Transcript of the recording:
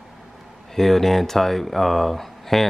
Held in tight, hand.